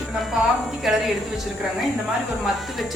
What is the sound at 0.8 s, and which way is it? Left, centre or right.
Speech, centre.